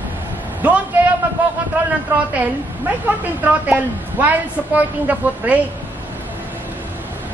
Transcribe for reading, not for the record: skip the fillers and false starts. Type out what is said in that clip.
Doon kayo magkocontrol ng throttle, may konting throttle while supporting the foot brake.